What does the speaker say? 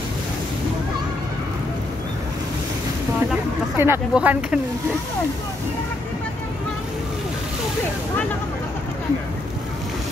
Tinakbuhan ka nun. Bahala ka.